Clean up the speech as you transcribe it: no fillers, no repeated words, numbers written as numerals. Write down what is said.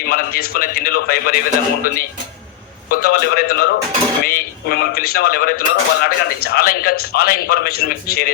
మనం తీసుకునే తిండిలో ఫైబర్ ఏ విధంగా ఉంటుంది. కొత్త వాళ్ళు ఎవరైతే ఉన్నారో, మిమ్మల్ని పిలిచిన వాళ్ళు ఎవరైతే ఉన్నారో వాళ్ళని అడగండి. చాలా ఇంకా చాలా ఇన్ఫర్మేషన్ మీకు షేర్.